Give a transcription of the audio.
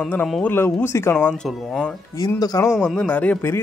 வந்து நம்ம ஊரில் ஊசி கனவான்னு சொல்லுவோம். இந்த கனவை வந்து நிறைய பெரிய